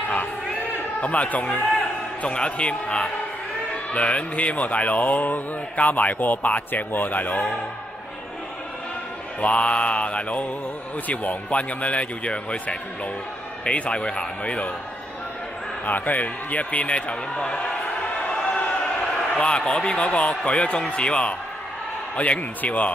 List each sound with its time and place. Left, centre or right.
1.0 s a man's voice: left
9.4 s a man's voice: left
15.8 s a man's voice: left